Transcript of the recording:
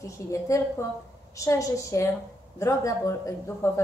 I nie tylko, szerzy się droga duchowa.